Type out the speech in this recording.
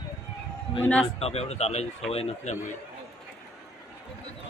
आणि नॉनस्टॉप एवढं चालायची सवय नसल्यामुळे.